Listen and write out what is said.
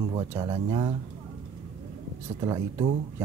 Membuat jalannya. Setelah itu.